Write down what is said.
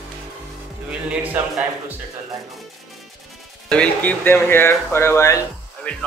You will need some time to settle, I know. I will keep them here for a while. I will